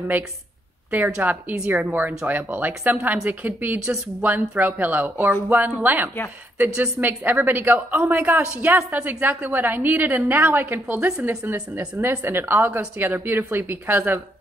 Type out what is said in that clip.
Makes their job easier and more enjoyable. Like sometimes it could be just one throw pillow or one lamp that just makes everybody go, oh my gosh, yes, that's exactly what I needed. And now I can pull this and this and this and this and this, and it all goes together beautifully because of